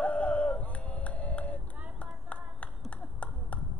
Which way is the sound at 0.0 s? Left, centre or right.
Left.